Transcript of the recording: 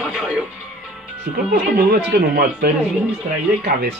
Su cuerpo es como de una chica normal, pero es bien distraída y cabezona.